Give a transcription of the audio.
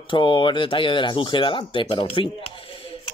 El detalle de las luces de adelante, pero en fin.